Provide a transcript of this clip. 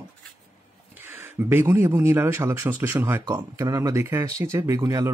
বেগুনি এবং নীল আলো সালোক সংশ্লেষণ হয় কম, কেননা আমরা দেখে আসছি যে বেগুনি আলোর